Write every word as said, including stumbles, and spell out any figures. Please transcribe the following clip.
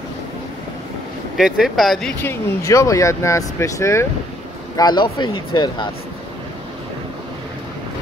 قطعه بعدی که اینجا باید نصب بشه غلاف heater هست.